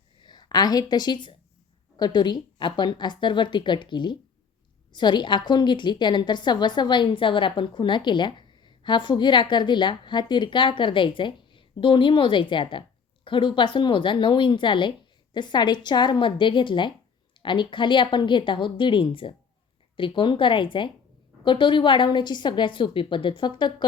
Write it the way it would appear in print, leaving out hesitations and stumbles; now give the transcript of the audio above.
आहे तशीच कटोरी आपण अस्तरवरती कट केली, सॉरी आखून घेतली. त्यानंतर 1.25 इंचावर आपण खुणा केल्या. हा फुगीर आकार दिला, हा तिरका आकार द्यायचा आहे. दोन्ही मोजायचे आहे. आता खडूपासून मोजा, 9 इंच आलं आहे तर 4.5 मध्ये घेतला आहे आणि खाली आपण घेत आहोत 1.5 इंच. त्रिकोण करायचा आहे. कटोरी वाढवण्याची सगळ्यात सोपी पद्धत, फक्त.